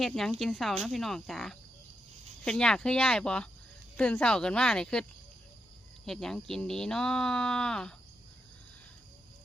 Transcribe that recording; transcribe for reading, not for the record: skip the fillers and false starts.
ฮ็ดหยังกินเช้าเนาะพี่น้องจ๋า เป็นยากคือยายบ่ ตื่นเช้ากันมานี่คือ เฮ็ดหยังกินดีเนาะ